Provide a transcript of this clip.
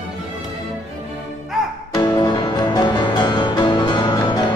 (no speech)